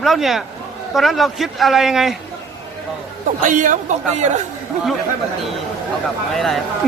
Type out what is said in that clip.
แล้วเนี่ย ตอนนั้นเราคิดอะไรยังไง ต้องตีครับต้องตีนะ ตีเอากลับไม่ได้ครับ